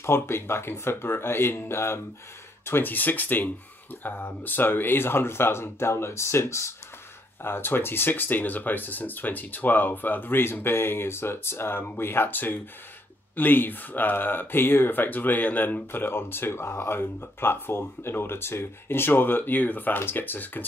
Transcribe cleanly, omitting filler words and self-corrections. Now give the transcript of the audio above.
Podbean back in February in 2016. So it is 100,000 downloads since 2016 as opposed to since 2012. The reason being is that we had to leave PU effectively and then put it onto our own platform in order to ensure that you, the fans, get to